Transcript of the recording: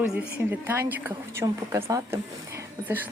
Друзі, всім вітанечка, хочу вам показати. Зайшла.